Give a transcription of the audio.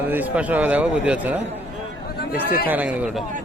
স্পষ্টভাবে দেখো, বুঝতে পারছে না, স্থির থাকে না কিন্তু গরুটা।